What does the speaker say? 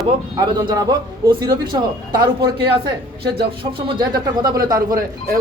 আবেদন জানাবো। ওসি রফিক সহ তার উপর কে আছে, সে সবসময় যেহেতু একটা কথা বলে তার উপরে।